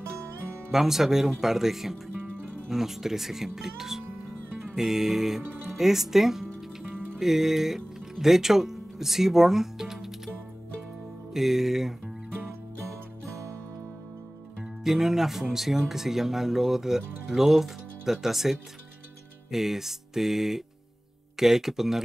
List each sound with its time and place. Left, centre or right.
0.7 s speech: centre
11.3 s speech: centre
12.8 s music: right
14.8 s speech: centre